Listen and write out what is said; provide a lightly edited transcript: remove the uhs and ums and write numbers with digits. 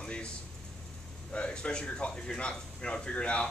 These, especially if you're not, figure it out.